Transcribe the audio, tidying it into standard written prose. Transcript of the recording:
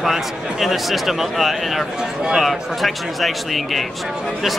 Response in the system and our protection is actually engaged. This